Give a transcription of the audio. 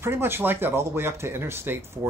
Pretty much like that all the way up to Interstate 40.